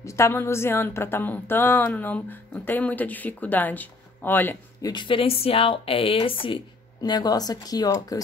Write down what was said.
De tá manuseando pra tá montando, não tem muita dificuldade. Olha, e o diferencial é esse negócio aqui, ó, que eu